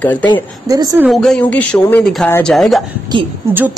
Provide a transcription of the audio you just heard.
करते हैं। दरअसल होगा यूं कि शो में दिखाया जाएगा कि जो